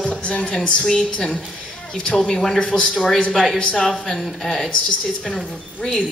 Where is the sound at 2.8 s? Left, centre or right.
Centre.